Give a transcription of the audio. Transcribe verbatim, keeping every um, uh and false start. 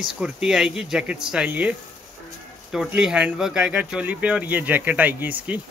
इस कुर्ती आएगी jacket style, ये टोटली हैंडवर्क आएगा चोली पे और ये जैकेट आएगी इसकी।